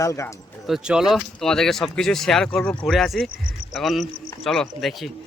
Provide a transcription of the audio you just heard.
তো চলো তোমাদেরকে সব কিছু শেয়ার করবো, ঘুরে আসি এখন, চলো দেখি।